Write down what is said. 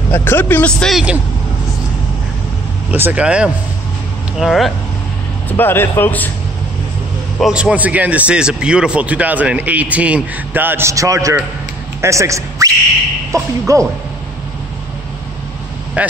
I could be mistaken. Looks like I am. All right. That's about it, folks. Folks, once again, this is a beautiful 2018 Dodge Charger SX. Fuck are you going?